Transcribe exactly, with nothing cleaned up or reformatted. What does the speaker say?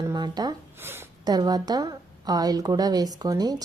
అనమాట. తర్వాత ఆయిల్ కూడా వేసుకొని.